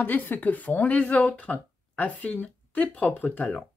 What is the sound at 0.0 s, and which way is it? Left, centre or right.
Speech, left.